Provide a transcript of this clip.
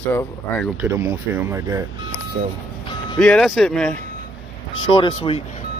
Stuff. I ain't gonna put them on film like that. So, but yeah, that's it, man. Short and sweet.